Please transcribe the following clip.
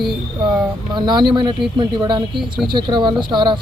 నాణ్యమైన ట్రీట్మెంట్ ఇవ్వడానికి శ్రీచక్ర వాళ్ళు స్టార్.